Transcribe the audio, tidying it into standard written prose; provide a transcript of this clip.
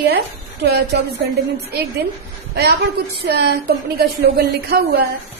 है 24 घंटे मीन्स एक दिन। और यहाँ पर कुछ कंपनी का स्लोगन लिखा हुआ है।